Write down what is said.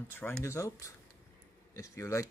Trying this out. If you like.